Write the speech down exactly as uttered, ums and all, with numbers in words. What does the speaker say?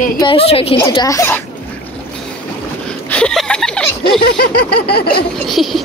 Bear's choking to death.